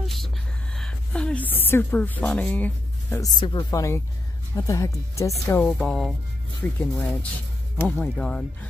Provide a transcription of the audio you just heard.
That is super funny. That is super funny. What the heck? Disco ball. Freaking witch. Oh my god.